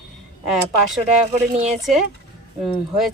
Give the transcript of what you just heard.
500 টাকা করে নিয়েছে। হয়েছে।